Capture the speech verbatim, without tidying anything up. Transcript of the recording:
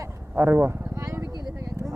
अरे वा. आम्ही बी केले सगळ्या.